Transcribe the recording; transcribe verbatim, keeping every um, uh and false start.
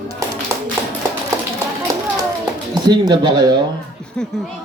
Gising na ba kayo?